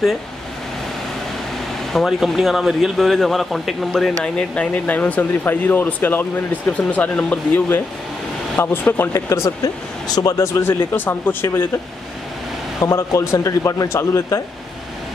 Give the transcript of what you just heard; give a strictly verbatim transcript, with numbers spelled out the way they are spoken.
हमारी कंपनी का नाम है रियल बेवरेज। हमारा कॉन्टैक्ट नंबर है nine eight nine eight nine one seven three five zero और उसके अलावा भी मैंने डिस्क्रिप्शन में सारे नंबर दिए हुए हैं, आप उस पर कॉन्टैक्ट कर सकते हैं। सुबह दस बजे से लेकर शाम को छः बजे तक हमारा call centre department चालू रहता है।